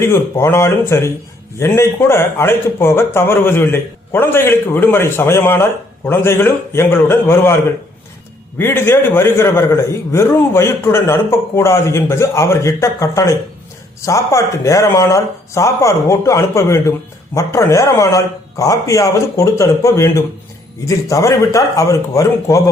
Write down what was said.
வெளியூர் போனாலும் சரி, என்னை கூட அழைத்து போக தவறுவதில்லை. குழந்தைகளுக்கு விடுமுறை சமயமானால் குழந்தைகளும் எங்களுடன் வருவார்கள். வீடு தேடி வருகிறவர்களை வெறும் வயிற்றுடன் அனுப்பக்கூடாது என்பது அவர் இட்ட கட்டளை. சாப்பாட்டு நேரமானால் சாப்பாடு போட்டு அனுப்ப வேண்டும். மற்ற நேரமானால் காப்பியாவது கொடுத்து அனுப்ப வேண்டும். இதில் தவறிவிட்டால் அவருக்கு வரும் கோபம்.